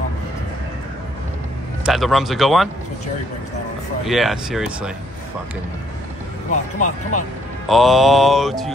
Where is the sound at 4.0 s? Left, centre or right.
Centre.